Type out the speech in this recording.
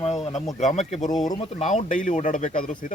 ನಮ್ಮ ಗ್ರಾಮಕ್ಕೆ ಬರುವವರು ಮತ್ತು ನಾವು ಡೈಲಿ ಓಡಾಡಬೇಕಾದ್ರೂ ಸಹಿತ.